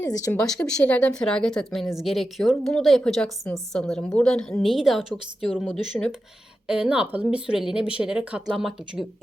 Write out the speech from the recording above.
İçin başka bir şeylerden feragat etmeniz gerekiyor. Bunu da yapacaksınız sanırım. Burada neyi daha çok istiyorumu düşünüp ne yapalım, bir süreliğine bir şeylere katlanmak gibi. Çünkü